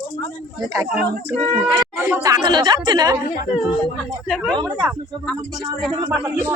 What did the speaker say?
কাকিমার মুখটা। তাকানো যাচ্ছে না।